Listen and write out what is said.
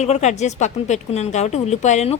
కూడా కట్ చేసి పక్కన పెట్టుకున్నాను కాబట్టి ఉల్లిపాయలను